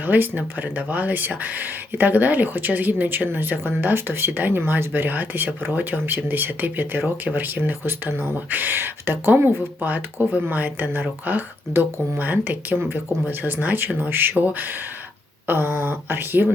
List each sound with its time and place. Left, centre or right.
0.0 s speech: right